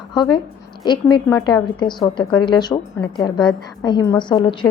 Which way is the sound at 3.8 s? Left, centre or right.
Centre.